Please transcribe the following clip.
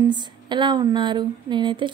ఎలా ఉన్నారు? నేనైతే